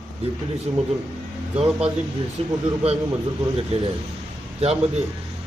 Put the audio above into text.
DPDCमधून जवळपास एक 150 कोटी रुपये आम्ही मंजूर करून घेतलेले आहेत. त्यामध्ये